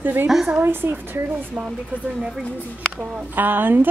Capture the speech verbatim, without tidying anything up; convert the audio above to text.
The babies always save turtles, Mom, because they're never using straws. And?